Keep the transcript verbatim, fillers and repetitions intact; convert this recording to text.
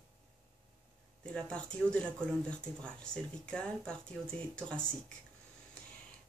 De la partie haute de la colonne vertébrale, cervicale, partie haute thoracique.